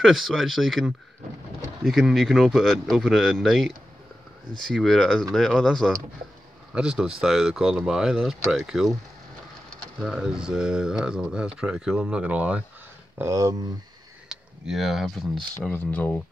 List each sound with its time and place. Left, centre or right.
0.0 s speech: centre
6.7 s speech: centre
10.1 s speech: centre
13.2 s speech: right
14.3 s speech: centre
15.7 s speech: left